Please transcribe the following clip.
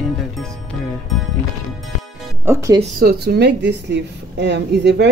End of this tutorial. Thank you. Okay, so to make this leaf is a very